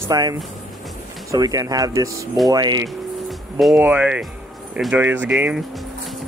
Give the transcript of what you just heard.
Time so we can have this boy enjoy his game.